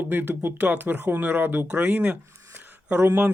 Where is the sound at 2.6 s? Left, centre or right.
Right.